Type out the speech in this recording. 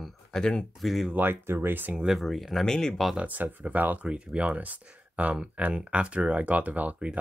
I didn't really like the racing livery, and I mainly bought that set for the Valkyrie, to be honest. And after I got the Valkyrie,